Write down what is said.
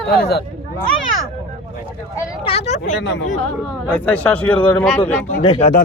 480 হাজারের মতো।